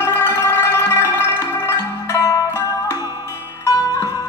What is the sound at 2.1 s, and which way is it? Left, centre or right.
Zither, left.